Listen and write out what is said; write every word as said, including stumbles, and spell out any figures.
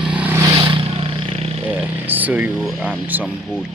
Uh, show you um, some wood.